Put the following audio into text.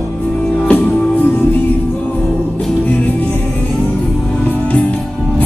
The lead role in a game.